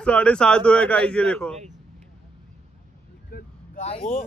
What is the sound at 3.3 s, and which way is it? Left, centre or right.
Vehicle, left.